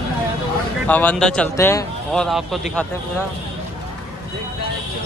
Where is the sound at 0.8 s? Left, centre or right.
Centre.